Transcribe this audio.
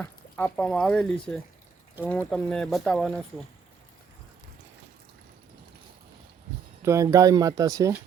આપવામાં આવેલી છે, તો હું તમને બતાવવાનો છું. તો અહીં ગાય માતા છે.